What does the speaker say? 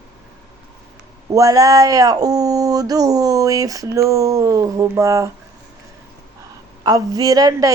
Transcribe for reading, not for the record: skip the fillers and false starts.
வலா யஊதுஹு ஹிஃப்லுஹுமா. அவ்விரண்டை.